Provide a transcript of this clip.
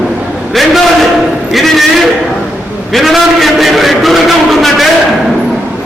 రెండవది, ఇది వినడానికి ఎంత దూరంగా ఉంటుందంటే.